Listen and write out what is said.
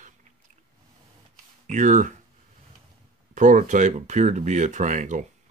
Your prototype appeared to be a triangle.